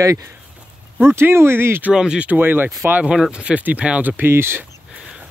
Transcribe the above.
Okay. Routinely, these drums used to weigh like 550 pounds a piece.